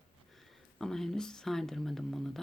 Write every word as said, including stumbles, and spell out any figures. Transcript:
Ama henüz sardırmadım bunu da.